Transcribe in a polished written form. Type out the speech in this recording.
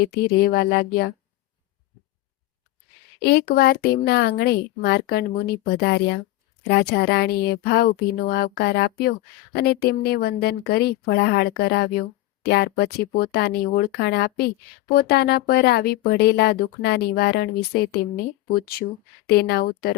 રહેવા લાગ્યા. એકવાર તેમના આંગણે માર્કંડ મુનિ પધાર્યા. રાજા રાણીએ ભાવભીનો આવકાર આપ્યો અને તેમને વંદન કરી ફળાહાર કરાવ્યો. ત્યાર પછી પોતાની ઓળખાણ આપી પોતાના પર આવી પડેલા દુઃખના નિવારણ વિશે તેમને પૂછ્યું. તેના ઉત્તર